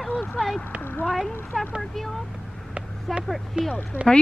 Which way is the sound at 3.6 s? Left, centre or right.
Right.